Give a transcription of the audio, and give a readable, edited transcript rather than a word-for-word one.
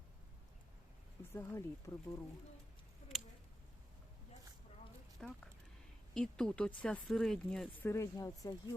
Взагалі приберу. Так. І тут оця середня оця гілка.